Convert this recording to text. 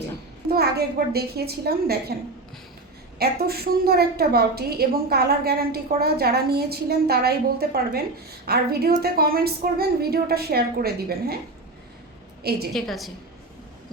তো আগে একবার দেখিয়েছিলাম, দেখেন এত সুন্দর একটা বাউটি এবং কালার গ্যারান্টি করা, যারা নিয়েছিলেন তারাই বলতে পারবেন। আর ভিডিওতে কমেন্টস করবেন, ভিডিওটা শেয়ার করে দিবেন। হ্যাঁ, এই যে। ঠিক আছে।